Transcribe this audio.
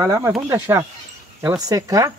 Mas vamos deixar ela secar.